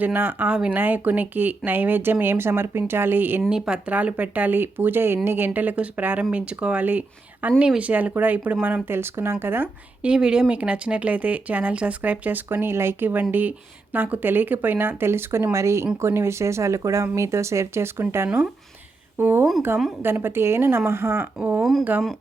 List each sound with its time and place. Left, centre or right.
0.0 s speech: right
0.5 s speech: centre
0.8 s a woman's voice: right
3.5 s a woman's voice: centre; by 9.6 s right
10.0 s a woman's voice: centre; by 21.2 s right
21.6 s speech: centre